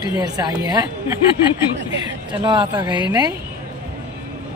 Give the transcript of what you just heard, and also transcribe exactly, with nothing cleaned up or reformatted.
देर से आई है। चलो आ तो गए नहीं।